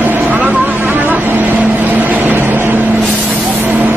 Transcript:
来。